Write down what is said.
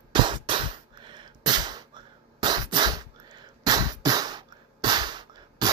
(no speech)